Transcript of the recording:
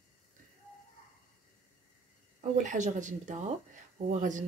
أول حاجة غادي نبداها هو غادي.